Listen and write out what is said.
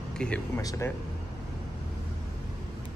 Ký hiệu của Mercedes.